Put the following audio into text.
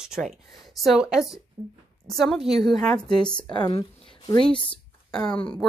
Tray. So as some of you who have this Rives.